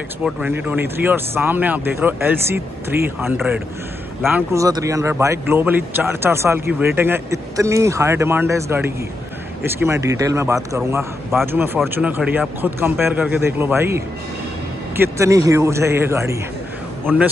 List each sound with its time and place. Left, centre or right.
0.2 s a man's voice: centre